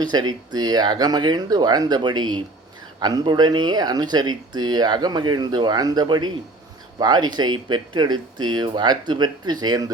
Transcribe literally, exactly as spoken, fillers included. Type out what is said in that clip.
அனுசரித்து அகமகிழ்ந்து வாழ்ந்தபடி, அன்புடனே அனுசரித்து அகமகிழ்ந்து வாழ்ந்தபடி, வாரிசை பெற்றெடுத்து வாழ்த்து பெற்று சேர்ந்து.